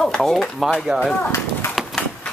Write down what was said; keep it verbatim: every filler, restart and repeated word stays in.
Oh my god.